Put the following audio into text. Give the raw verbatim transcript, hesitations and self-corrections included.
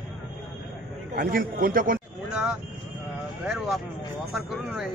आणखीन कोणत्या कोणत्या मुलं गैरवापर करू नये.